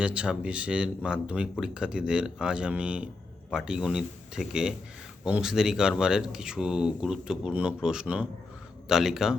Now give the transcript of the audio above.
2026-এর মাধ্যমিক পরীক্ষার্থীদের আজ আমি পাটিগণিত থেকে অংশীদারি কারবারের কিছু গুরুত্বপূর্ণ প্রশ্ন তালিকা।